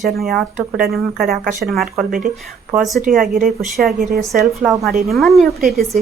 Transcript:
ಯಾವತ್ತೂ ಕೂಡ ನಿಮ್ಮ ಕಡೆ ಆಕರ್ಷಣೆ ಮಾಡ್ಕೊಳ್ಬೇಡಿ. ಪಾಸಿಟಿವ್ ಆಗಿರಿ, ಖುಷಿಯಾಗಿರಿ, ಸೆಲ್ಫ್ ಲವ್ ಮಾಡಿ, ನಿಮ್ಮನ್ನು ನೀವು ಪ್ರೀತಿಸಿ.